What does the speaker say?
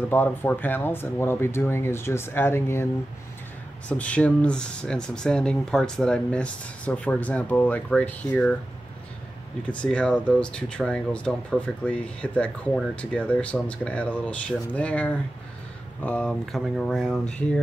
The bottom four panels, and what I'll be doing is just adding in some shims and some sanding parts that I missed. So for example, like right here, you can see how those two triangles don't perfectly hit that corner together. So I'm just going to add a little shim there. Coming around here.